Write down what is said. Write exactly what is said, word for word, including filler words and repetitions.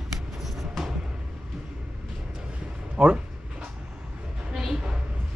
あれ？何？